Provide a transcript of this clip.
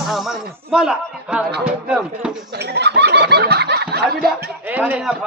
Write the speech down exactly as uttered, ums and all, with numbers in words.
మళ్ళా ఆ బిడ్డ.